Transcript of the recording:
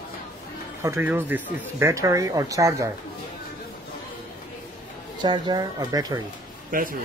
How to use this? It's battery or charger? Charger or battery? Battery.